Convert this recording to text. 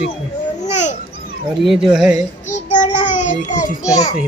और ये जो है ये कुछ इस तरह से।